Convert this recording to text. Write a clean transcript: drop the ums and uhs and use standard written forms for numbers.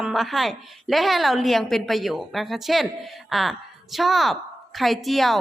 มาให้ และให้เราเรียงเป็นประโยคนะคะ เช่น ชอบไข่เจียว